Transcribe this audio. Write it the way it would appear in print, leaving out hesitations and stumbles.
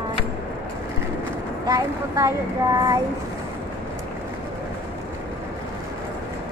Kain po tayo, guys.